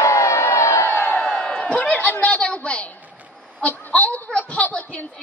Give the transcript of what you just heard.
To put it another way, of all the Republicans